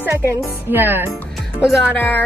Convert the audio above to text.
Seconds. Yeah. We got our